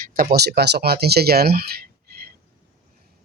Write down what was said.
Tapos ipasok natin siya dyan.